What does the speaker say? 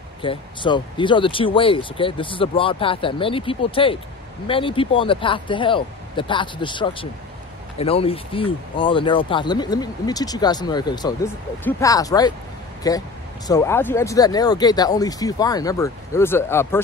Okay, so these are the two ways, okay? This is a broad path that many people take. Many people on the path to hell, the path to destruction, and only few are on the narrow path. Let me teach you guys something real quick. So this is two paths, right? Okay. So as you enter that narrow gate that only few find, remember, there was a person.